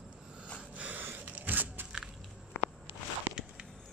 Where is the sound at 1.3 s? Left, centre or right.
Right.